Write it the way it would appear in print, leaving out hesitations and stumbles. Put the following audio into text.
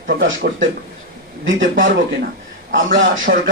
প্রকাশ করতে দিতে পারবো কিনা। আমরা সরকার।